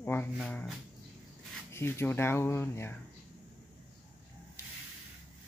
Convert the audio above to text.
Warna hijau daun ya.